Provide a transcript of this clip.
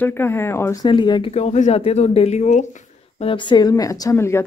का है और उसने लिया है क्योंकि ऑफिस जाती है तो डेली वो मतलब सेल में अच्छा मिल गया।